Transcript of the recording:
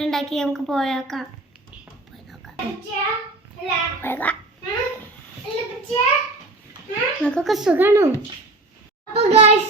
ഉണ്ടാക്കി നമുക്ക് പോയേക്കാം, പോയി നോക്കാം, പോയേക്കാം. നിങ്ങൾക്കൊക്കെ സുഖാണോ? അപ്പൊ ഗൈസ്.